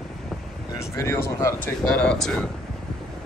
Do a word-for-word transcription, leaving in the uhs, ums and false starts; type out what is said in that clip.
There's videos on how to take that out too.